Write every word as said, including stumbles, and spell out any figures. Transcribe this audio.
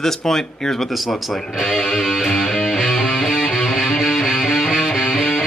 At this point, here's what this looks like.